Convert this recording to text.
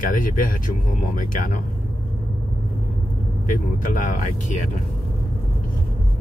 Cả đấy thì biết là chúng hồ mò mấy cả nó. Biết một ta là ai kia nó.